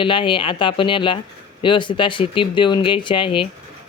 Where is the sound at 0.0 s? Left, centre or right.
Left.